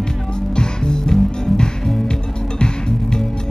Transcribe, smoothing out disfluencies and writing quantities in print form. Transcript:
(no speech)